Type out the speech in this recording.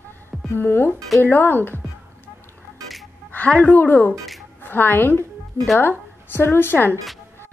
Move along. हल ढूंढो। Find the solution.